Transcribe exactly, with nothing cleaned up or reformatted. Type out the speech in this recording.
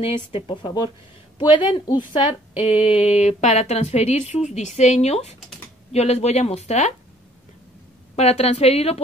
Este, por favor. Pueden usar eh, para transferir sus diseños. Yo les voy a mostrar. Para transferirlo.